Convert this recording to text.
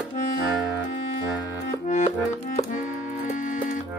(no speech)